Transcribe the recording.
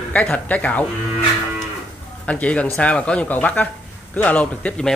Cái thịt cái cạo. Anh chị gần xa mà có nhu cầu bắt á, cứ alo trực tiếp giùm em.